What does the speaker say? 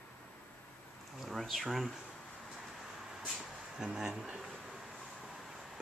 Another restroom, and then.